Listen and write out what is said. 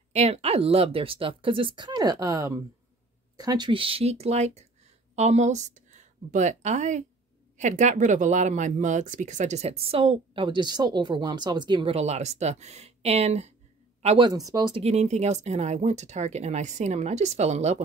And I love their stuff because it's kind of country chic like almost. But I had got rid of a lot of my mugs because I was just so overwhelmed. So I was getting rid of a lot of stuff. And I wasn't supposed to get anything else. And I went to Target and I seen them and I just fell in love with